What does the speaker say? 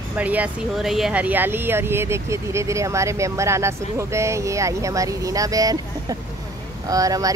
बढ़िया सी हो रही है हरियाली। और ये देखिए धीरे धीरे हमारे मेंबर आना शुरू हो गए। ये आई है हमारी रीना बहन और हमारी।